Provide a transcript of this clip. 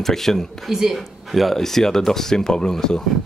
Infection. Is it? Yeah, I see other dogs same problem also.